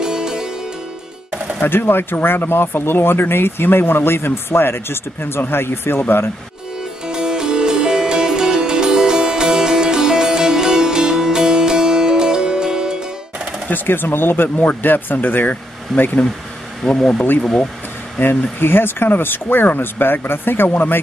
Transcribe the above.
I do like to round him off a little underneath. You may want to leave him flat. It just depends on how you feel about it. Just gives him a little bit more depth under there, making him a little more believable. And he has kind of a square on his back, but I think I want to make